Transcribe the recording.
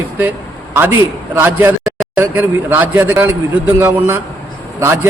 చెప్తే అది రాజ్యాధికారానికి విరుద్ధంగా ఉన్న రాజ్య.